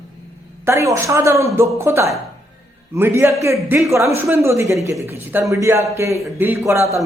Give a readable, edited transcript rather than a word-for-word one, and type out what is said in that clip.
তার এই অসাধারণ দক্ষতায় মিডিয়াকে ডিল করা, আমি শুভেন্দু অধিকারীকে দেখেছি, তার মিডিয়াকে ডিল করা, তার